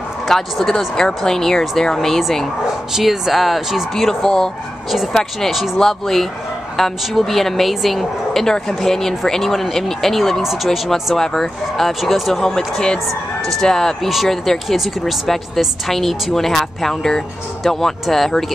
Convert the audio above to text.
God, just look at those airplane ears. They're amazing. She's beautiful. She's affectionate. She's lovely. She will be an amazing indoor companion for anyone in any living situation whatsoever. If she goes to a home with kids, just be sure that there are kids who can respect this tiny 2.5 pounder. Don't want her to get